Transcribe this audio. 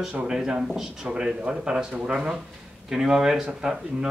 Sobre ella, ¿vale? Para asegurarnos que no iba a haber